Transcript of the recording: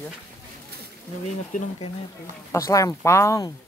Ini inget nang kene tuh. Tas lempang.